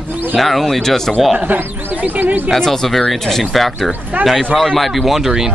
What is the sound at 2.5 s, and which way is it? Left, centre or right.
A man's voice, centre.